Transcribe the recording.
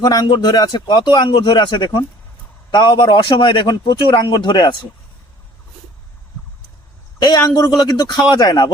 দেখুন আঙ্গুর ধরে আছে, কত আঙ্গুর ধরে আছে দেখুন, তাও আবার অসময়ে দেখুন প্রচুর আঙ্গুর ধরে আছে। এই আঙ্গুরগুলো কিন্তু খাওয়া যায় না।